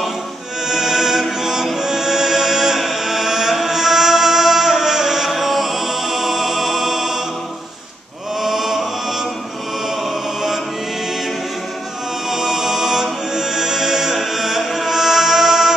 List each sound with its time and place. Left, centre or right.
0.7 s music: centre
8.4 s chant: centre
9.8 s music: centre
12.3 s music: centre